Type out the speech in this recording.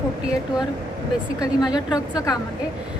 48वर basically माझ्या ट्रकचं काम आहे.